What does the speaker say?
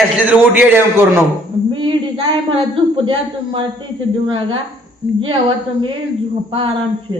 असली तर उठ, येड्या करू नको. मी इडी काय, मला झोपू द्या तुम्ही, मला टेन्शन देऊ नका. जेवा तुम्ही, झोपा आरामशीर.